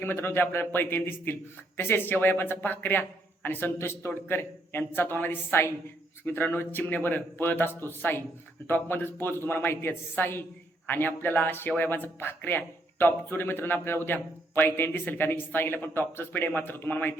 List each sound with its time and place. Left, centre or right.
0.0 s a man's voice: left